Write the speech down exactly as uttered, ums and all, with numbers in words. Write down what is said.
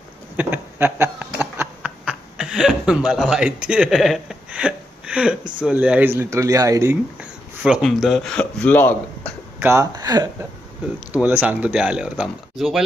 मला माहिती आहे. So Leah is literally hiding from the vlog. का तुम्हाला सांगतो ते आल्यावर, थांबा. झोपायला.